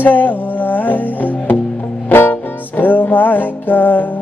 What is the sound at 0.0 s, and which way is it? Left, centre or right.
Music, left.